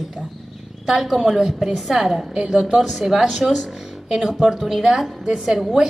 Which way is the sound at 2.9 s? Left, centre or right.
Centre.